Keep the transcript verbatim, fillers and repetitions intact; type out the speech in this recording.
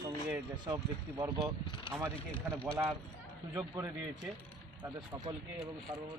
সঙ্গে যেসব ব্যক্তিবর্গ আমাদেরকে এখানে বলার সুযোগ করে দিয়েছে তাদের সকলকে এবং সর্বোপরি।